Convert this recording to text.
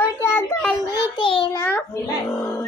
गली देना।